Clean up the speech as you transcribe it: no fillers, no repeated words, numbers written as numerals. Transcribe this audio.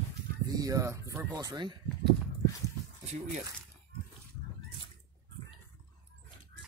The front post ring. Let's see what we get.